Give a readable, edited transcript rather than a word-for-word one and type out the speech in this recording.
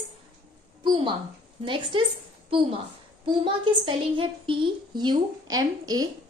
Puma. Next is Puma. Puma की spelling है PUMA।